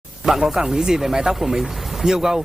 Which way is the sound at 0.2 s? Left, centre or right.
Centre.